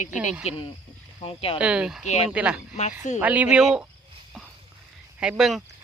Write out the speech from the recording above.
ได้กินของเจ้า เออ แก่ เบิ่งติล่ะ มักซื้อ มารีวิว ให้เบิ่ง